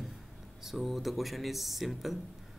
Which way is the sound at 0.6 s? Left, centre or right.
Centre.